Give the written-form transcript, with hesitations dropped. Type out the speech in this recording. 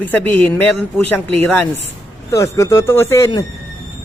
Ibig sabihin, meron po siyang clearance. Tapos, kung tutuusin,